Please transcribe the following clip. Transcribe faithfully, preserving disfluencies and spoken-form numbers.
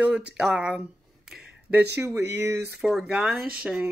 Um, that you would use for garnishing.